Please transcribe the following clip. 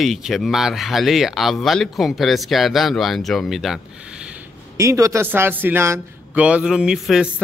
که مرحله اول compress کردن رو انجام می‌دن. این دوتا سرسیلندر گاز رو می‌فرستن.